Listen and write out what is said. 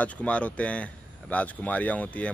राजकुमार होते हैं, राजकुमारियाँ होती हैं।